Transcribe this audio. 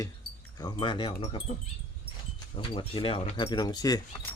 เอามาแล้วเนาะครับ เอางวดที่แล้วนะครับพี่น้องซี่